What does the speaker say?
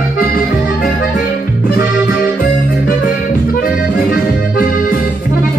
(no speech)